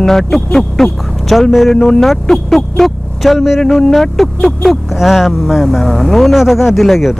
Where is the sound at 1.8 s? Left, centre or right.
Centre.